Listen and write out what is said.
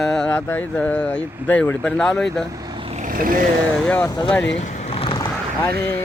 आता इथं दहीवडीपर्यंत आलो. इथं सगळे व्यवस्था झाली आणि.